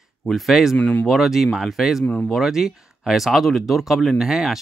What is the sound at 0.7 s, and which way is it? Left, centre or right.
Speech, left.